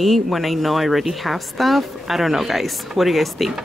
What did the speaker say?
When I know I already have stuff. I don't know, guys. What do you guys think?